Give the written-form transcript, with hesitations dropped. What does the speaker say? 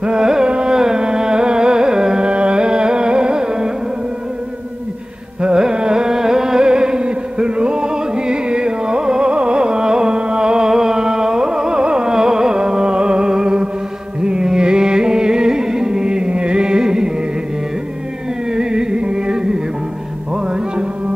Hey, hey, ruhi alim.